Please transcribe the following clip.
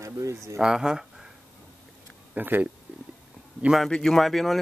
Uh-huh. Okay. You mind being on this?